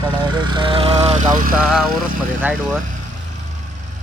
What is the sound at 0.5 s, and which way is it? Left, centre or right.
Speech, centre.